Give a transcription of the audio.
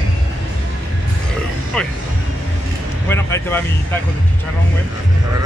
Uy. Bueno, ahí te va mi taco de chicharrón, güey. A ver.